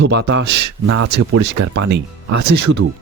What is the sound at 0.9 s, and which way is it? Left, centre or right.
Speech, right.